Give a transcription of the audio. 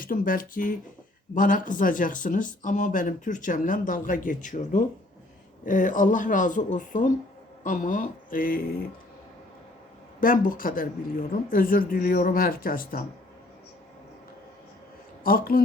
Belki bana kızacaksınız ama benim Türkçemle dalga geçiyordu. Allah razı olsun ama ben bu kadar biliyorum. Özür diliyorum herkesten. Aklın.